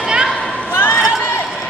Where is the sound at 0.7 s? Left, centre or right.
Left.